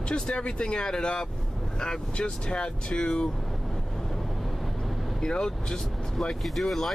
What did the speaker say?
Just everything added up. I've just had to, just like you do in life.